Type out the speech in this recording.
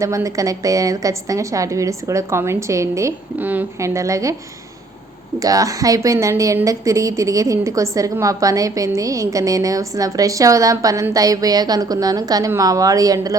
ఎంతమంది కనెక్ట్ అయ్యారు అనేది ఖచ్చితంగా షార్ట్ వీడియోస్ కూడా కామెంట్ చేయండి. అండ్ అలాగే ఇంకా అయిపోయిందండి. ఎండకు తిరిగి తిరిగి ఇంటికి వచ్చేసరికి మా పని అయిపోయింది. ఇంకా నేను ఫ్రెష్ అవుదాం పని అంతా అయిపోయాక అనుకున్నాను, కానీ మా వాడు ఎండలో.